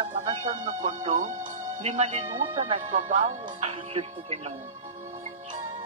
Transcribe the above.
ಮನಸ್ಸನ್ನು ಕೊಟ್ಟು ನಿಮ್ಮಲ್ಲಿ ನೂತನ ಸ್ವಭಾವವನ್ನು ಹುಟ್ಟಿಸುವೆನು.